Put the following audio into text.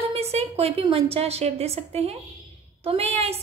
हम इसे कोई भी मनचाहा शेप दे सकते हैं। तो मैं यहाँ इसे